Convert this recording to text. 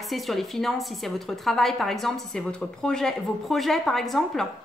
Sur les finances, si c'est votre travail par exemple, si c'est votre projet, vos projets par exemple.